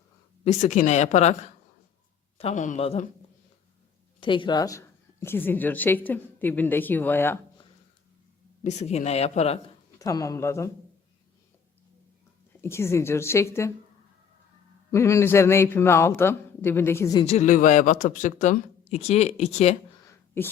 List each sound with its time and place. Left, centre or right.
0.4 s speech: left
2.4 s speech: left
4.2 s speech: left
8.6 s speech: left
10.0 s speech: centre
12.6 s speech: centre
14.9 s speech: centre
17.2 s speech: left
20.1 s a sound: centre